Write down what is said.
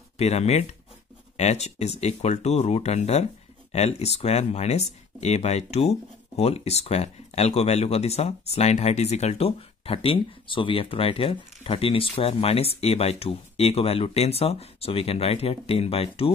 Pyramid h is equal to root under L square minus a by 2 whole square. L को value कति छ? Slant height is equal to 13, so we have to write here 13 square minus a by 2. A को value 10 छ, so we can write here 10 by 2.